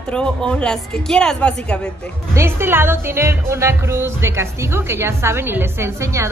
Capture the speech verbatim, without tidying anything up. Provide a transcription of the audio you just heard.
O las que quieras, básicamente. De este lado tienen una cruz de castigo que ya saben y les he enseñado.